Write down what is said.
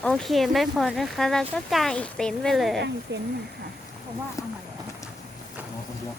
โอเคไม่พอนะคะ เราก็กางอีกเต็นท์ไปเลย กางอีกเต็นท์หนึ่งค่ะ เพราะว่าเอามาแล้ว มาคนเดียว